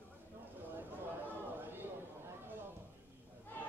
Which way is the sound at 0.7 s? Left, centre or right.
Right.